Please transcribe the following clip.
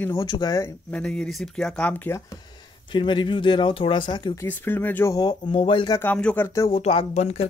दिन हो चुका है मैंने ये रिसीव किया, काम किया, फिर मैं रिव्यू दे रहा हूँ थोड़ा सा, क्योंकि इस फील्ड में जो हो मोबाइल का काम जो करते हो वो तो आग बंद कर।